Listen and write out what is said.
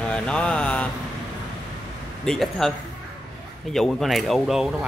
Nó đi ít hơn. Ví dụ con này thì ô đô nó.